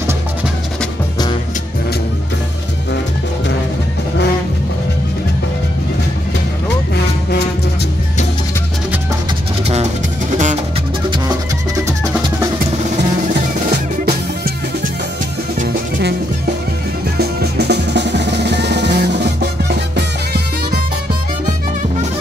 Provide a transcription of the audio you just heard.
Salud.